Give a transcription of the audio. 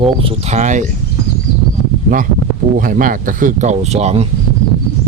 ค้งสุดท้าย เนาะ ปู่ให้มากก็คือ 92